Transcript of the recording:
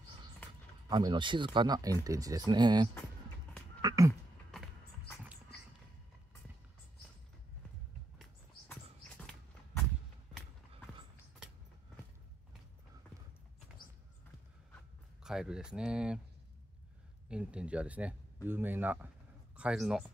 雨の静かな炎天寺ですね。カエルですね。炎天寺はですね、有名なカエルの。